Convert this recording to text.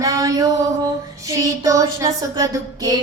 शीतोष्णसुखदुःखेषु।